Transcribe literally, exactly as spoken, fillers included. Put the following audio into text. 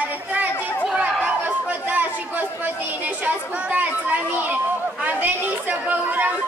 Trageți roata, gospodari și gospodine, și ascultați la mine. Am venit să vă urăm.